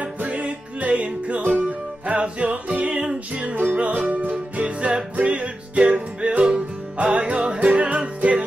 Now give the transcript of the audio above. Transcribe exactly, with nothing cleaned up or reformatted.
Bricklaying come? How's your engine run? Is that bridge getting built? Are your hands getting